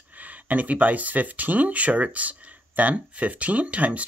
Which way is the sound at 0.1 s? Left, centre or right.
Right.